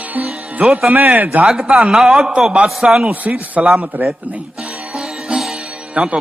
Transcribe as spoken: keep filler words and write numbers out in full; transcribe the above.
જો તમે જાગતા ન હોત તો બાદશાહનું શિર સલામત રહેત નહીં. ત્યાં તો.